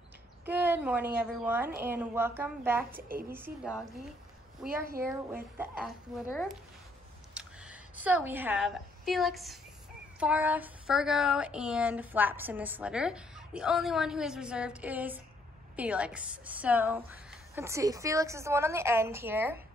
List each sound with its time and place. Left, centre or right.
0.5 s a woman's voice: centre
3.0 s a woman's voice: right
3.3 s a woman's voice: centre
4.6 s a woman's voice: right
5.3 s a woman's voice: centre